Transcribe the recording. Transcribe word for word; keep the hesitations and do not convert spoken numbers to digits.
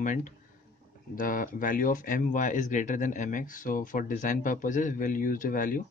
The value of M Y is greater than M X, so for design purposes we'll use the value.